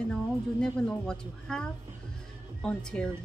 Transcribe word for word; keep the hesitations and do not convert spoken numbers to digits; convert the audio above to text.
You know, you never know what you have until.